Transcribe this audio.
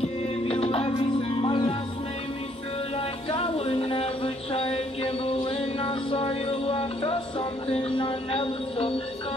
Give you everything. My last made me feel like I would never try again, but when I saw you, I felt something I never felt.